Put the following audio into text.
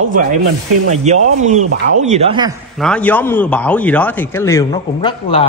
Bảo vệ mình khi mà gió mưa bão gì đó ha. Nó gió mưa bão gì đó thì cái liều nó cũng rất là.